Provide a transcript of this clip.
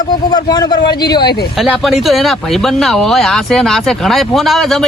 કોક ઉપર ફોન ઉપર વળગી રહ્યો હોય છે. એટલે પણ ઈ તો એના ભાઈબંધ ના હોય, આ છે ને આ છે, ઘણાય ફોન આવે જમે.